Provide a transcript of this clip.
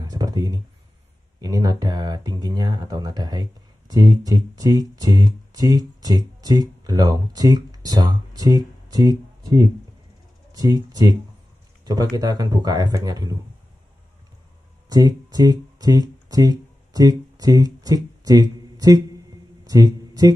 Seperti ini. Ini nada tingginya atau nada high. Cik cik cik cik cik cik cik low cik sa cik cik cik cik cik. Coba kita akan buka efeknya dulu. Cik cik cik cik cik cik cik cik cik cik cik.